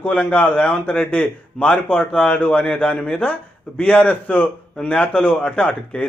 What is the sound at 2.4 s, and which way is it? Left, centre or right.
A man's voice, left.